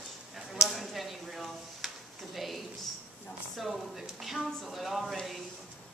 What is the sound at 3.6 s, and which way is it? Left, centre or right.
Speech, centre.